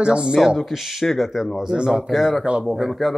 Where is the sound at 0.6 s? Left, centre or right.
Centre.